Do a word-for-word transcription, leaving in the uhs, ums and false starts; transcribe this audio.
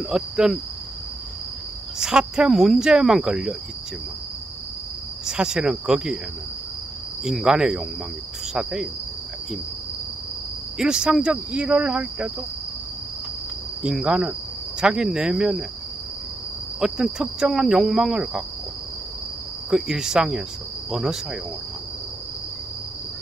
어떤 사태 문제에만 걸려 있지만 사실은 거기에는 인간의 욕망이 투사되어 있는 거야, 이미. 일상적 일을 할 때도 인간은 자기 내면에 어떤 특정한 욕망을 갖고 그 일상에서 언어 사용을 하는.